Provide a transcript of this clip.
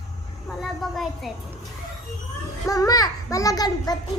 मला बघायचंय. मम्मा, मला गणपती.